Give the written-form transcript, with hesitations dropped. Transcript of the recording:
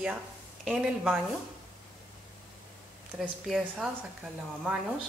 En el baño, tres piezas, acá el lavamanos.